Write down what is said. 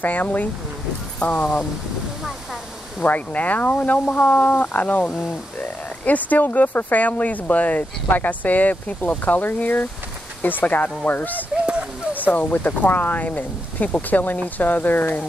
Family. Right now in Omaha, I don't, it's still good for families, but like I said, people of color here, it's gotten worse. So with the crime and people killing each other and